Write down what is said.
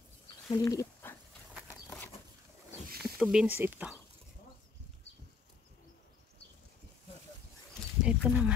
Maliliit pa. Ito beans ito. Ito naman.